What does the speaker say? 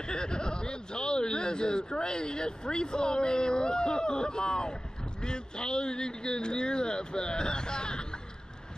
Me and Tyler didn't This is crazy. Just free fall, baby. Woo, come on. Me and Tyler didn't get near that fast.